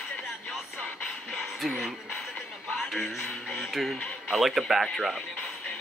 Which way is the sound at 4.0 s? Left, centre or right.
Centre.